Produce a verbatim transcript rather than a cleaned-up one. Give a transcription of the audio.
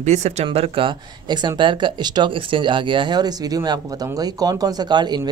बीस सितंबर का x empire का स्टॉक एक्सचेंज आ गया है और इस वीडियो में आपको बताऊंगा कि कौन कौन सा कार्ड इन्वेस्ट।